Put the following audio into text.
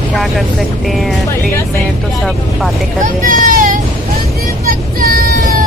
क्या कर सकते हैं, ट्रेन में तो सब बातें कर रहे हैं।